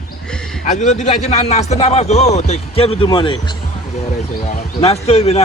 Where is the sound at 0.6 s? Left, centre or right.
Left.